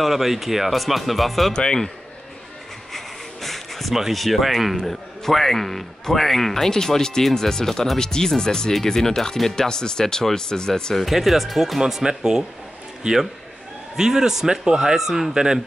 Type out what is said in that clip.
Oder bei Ikea? Was macht eine Waffe? Peng. Was mache ich hier? Peng, Peng, Peng. Eigentlich wollte ich den Sessel, doch dann habe ich diesen Sessel hier gesehen und dachte mir, das ist der tollste Sessel. Kennt ihr das Pokémon Smettbo? Hier. Wie würde Smettbo heißen, wenn ein